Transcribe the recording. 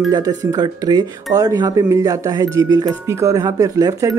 मिल जाता है SIM card tray और यहाँ पे मिल जाता है JBL का स्पीकर। और यहाँ पे लेफ्ट साइड में।